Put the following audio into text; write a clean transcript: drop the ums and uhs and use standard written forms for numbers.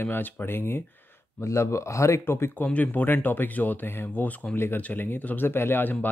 में आज पढ़ेंगे। मतलब हर एक टॉपिक को हम जो इम्पोर्टेंट टॉपिक जो होते हैं वो उसको हम लेकर चलेंगे। तो सबसे पहले आज हम बात